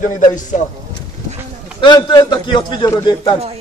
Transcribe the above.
Ide-vissza. Önt, aki ott vigyorog éppen.